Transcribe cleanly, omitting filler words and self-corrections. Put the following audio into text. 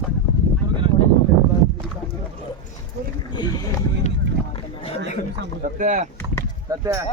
Satya Satya.